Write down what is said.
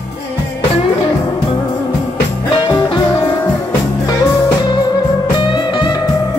(no speech)